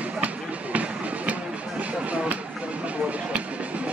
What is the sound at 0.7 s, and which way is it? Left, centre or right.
Music, right.